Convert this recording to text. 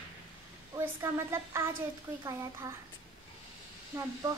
और इसका मतलब आज अर्थक्वेक आया था। मैं बहुत।